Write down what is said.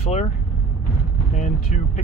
And to pick